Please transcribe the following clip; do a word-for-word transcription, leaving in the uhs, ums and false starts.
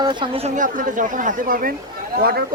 সঙ্গে সঙ্গে আপনারা যখন হাতে পাবেন অর্ডার।